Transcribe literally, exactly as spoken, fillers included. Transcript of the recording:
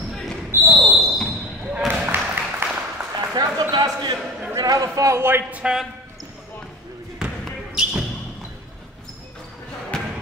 Count the basket. We're gonna have a foul, white ten.